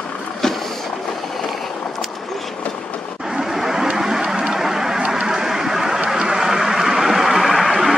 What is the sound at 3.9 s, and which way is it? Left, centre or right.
Vehicle, centre.